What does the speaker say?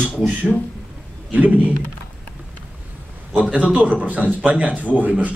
Дискуссию или мнение. Вот это тоже профессионализм. Понять вовремя, что